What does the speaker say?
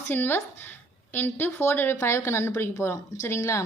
Inverse into 4 by 5 கண்டுபிடிக்க போகிறோம், சரிங்களா?